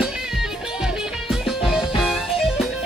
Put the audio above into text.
(no speech)